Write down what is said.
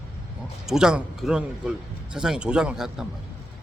조장 그런 걸 세상에 조장을 해왔단 말이야.